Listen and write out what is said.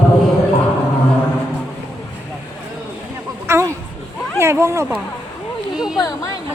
เอ้า ใหญ่วงเราบอก ยูทูบเบอร์ไม่